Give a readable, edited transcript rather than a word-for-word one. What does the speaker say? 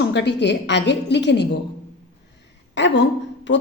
সংখ্যাটিকে আগে লিখে নিব এবং।